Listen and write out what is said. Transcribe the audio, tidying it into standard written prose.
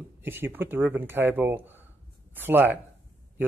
If you put the ribbon cable flat, you'll